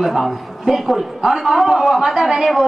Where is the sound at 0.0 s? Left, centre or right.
Centre.